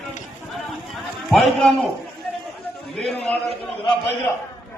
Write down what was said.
పైకి రాను, నేను మాట్లాడుతున్నది, రా పైకి రా.